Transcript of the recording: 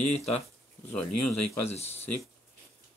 Tá? Os olhinhos aí quase secos.